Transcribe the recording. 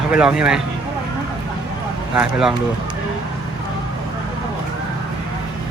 เขาไปลองใช่ไหม ไปลองดู